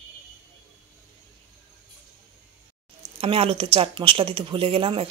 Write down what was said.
আমি আলুতে চাট মশলা দিতে ভুলে গেলাম।